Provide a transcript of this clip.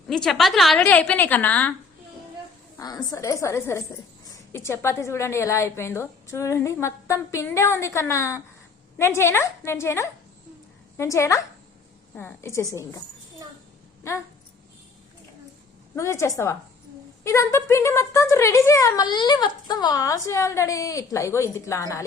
నీ చపాతీలు ఆల్రెడీ అయిపోయినాయి కన్నా. సరే సరే సరే సరే. ఈ చపాతీ చూడండి ఎలా అయిపోయిందో చూడండి, మొత్తం పిండే ఉంది కన్నా. నేను చేయనా? నేను చేయనా? నేను చేయనా? ఇచ్చేసేయి ఇంకా. నువ్వు ఇచ్చేస్తావా? ఇదంతా పిండి మొత్తం రెడీ చేయాలి, మళ్ళీ మొత్తం వాష్ చేయాలి డాడీ. ఇట్లా ఇగో ఇది ఇట్లా అనాలి.